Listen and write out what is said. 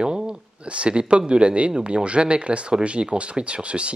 C'est l'époque de l'année, n'oublions jamais que l'astrologie est construite sur ce